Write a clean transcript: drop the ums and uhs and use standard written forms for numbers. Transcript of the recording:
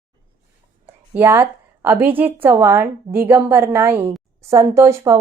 यात अभिजित चव्हाण, दिगंबर नाईक, संतोष पवार.